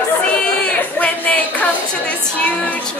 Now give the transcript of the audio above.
See when they come to this huge